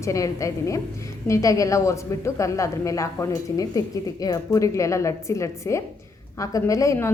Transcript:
ಹೇಳ್ತಾ ಇದ್ದೀನಿ. ನೀಟಾಗೆಲ್ಲ ಒರೆಸ್ಬಿಟ್ಟು ಕಲ್ಲು ಅದ್ರ ಮೇಲೆ ಹಾಕ್ಕೊಂಡಿರ್ತೀನಿ. ತಿಕ್ಕಿ ತಿಕ್ಕಿ ಪೂರಿಗಳೆಲ್ಲ ಲಟ್ಸಿ ಲಟ್ಸಿ ಹಾಕಿದ್ಮೇಲೆ ಇನ್ನೊಂದು.